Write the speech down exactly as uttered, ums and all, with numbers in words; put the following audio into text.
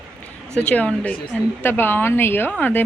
So చూడండి ఎంత బాగున్నాయో అదే.